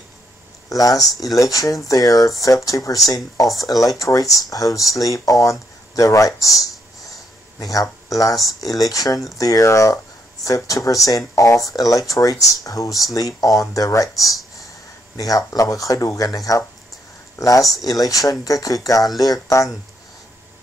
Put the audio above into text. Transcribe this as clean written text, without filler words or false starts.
Last election, there are 50% of electorates who sleep on the rights นะครับ Last election, there are 50% of electorates who sleep on the rights นะครับ เรามาค่อยดูกันนะครับ Last election ก็คือการเลือกตั้ง